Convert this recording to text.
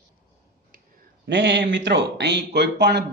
ને મિત્રો, અહીં કોઈ પણ